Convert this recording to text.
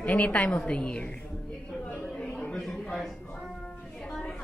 Any time of the year.